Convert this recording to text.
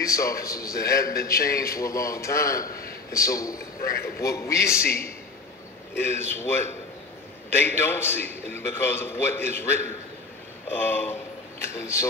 Officers that haven't been changed for a long time. And so what we see is what they don't see, and because of what is written. And so.